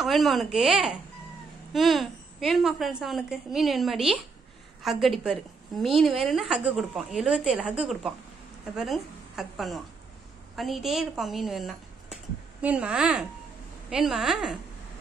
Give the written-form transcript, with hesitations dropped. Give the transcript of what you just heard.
வேணுமா உனக்கு? வேணுமா ஃப்ரெண்ட்ஸ்? அவனுக்கு மீன் வேணுமாடி? ஹக் அடிப்பார். மீன் வேணும்னா ஹக்கு கொடுப்பான். 77 ஹக்கு கொடுப்பான். அதை பாருங்க, ஹக் பண்ணுவான், பண்ணிக்கிட்டே இருப்பான். மீன் வேணும்னா. மீன்மா வேணுமா?